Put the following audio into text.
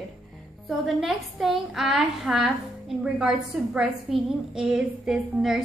So the next thing I have in regards to breastfeeding is this